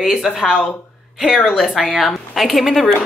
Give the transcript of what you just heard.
Of how hairless I am. I came in the room.